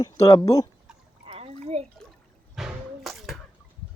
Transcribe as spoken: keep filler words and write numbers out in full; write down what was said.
তোর আব্বু?